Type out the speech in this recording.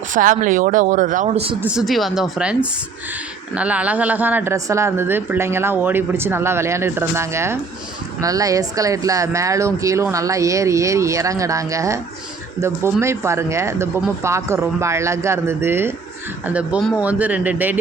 ஃபேமிலியோட ஒரு ரவுண்டு சுற்றி சுற்றி வந்தோம் ஃப்ரெண்ட்ஸ். நல்லா அழகழகான ட்ரெஸ் எல்லாம் இருந்தது. பிள்ளைங்கள்லாம் ஓடி பிடிச்சி நல்லா விளையாண்டுட்டு இருந்தாங்க. நல்லா எஸ்கலேட்டில் மேலும் கீழும் நல்லா ஏறி ஏறி இறங்குனாங்க. இந்த பொம்மை பாருங்கள், இந்த பொம்மை பார்க்க ரொம்ப அழகாக இருந்தது. அந்த பொம்மை வந்து ரெண்டு டெடி.